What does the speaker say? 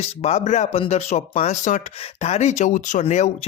Babra 1565, Dhari 1490.